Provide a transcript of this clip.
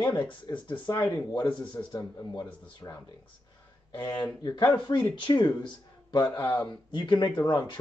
Dynamics is deciding what is the system and what is the surroundings. And you're kind of free to choose, but you can make the wrong choice.